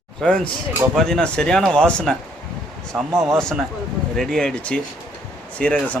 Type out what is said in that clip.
Friends, இப்போ பார்த்தீங்கன்னா சரியான வாசனை, செம்ம வாசனை ரெடி ஆகிடுச்சு. சீரக.